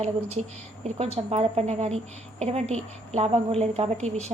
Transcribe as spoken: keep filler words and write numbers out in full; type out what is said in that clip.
గురించి మీరు కొంచెం బాధపడినా కానీ ఎటువంటి లాభం కూడా లేదు. కాబట్టి ఈ విషయం.